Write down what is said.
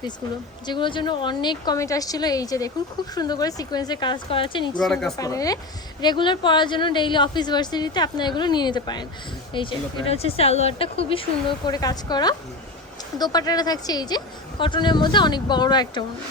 পিসগুলো, যেগুলোর জন্য অনেক কমেন্ট আসছিল। এই যে দেখুন, খুব সুন্দর করে সিকোয়েন্সে কাজ করা আছে নিচে পুরাটা কাজ করা। প্যানেলে। রেগুলার পরার জন্য ডেইলি অফিস ভার্সিটিতে আপনারা এগুলো নিয়ে নিতে পারেন। এই যে এটা হচ্ছে সালোয়ারটা, খুবই সুন্দর করে কাজ করা। দোপাট্টাটা থাকছে এই যে কটনের মধ্যে অনেক বড় একটা ওড়না।